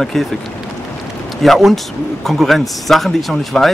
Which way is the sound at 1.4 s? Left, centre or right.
Centre.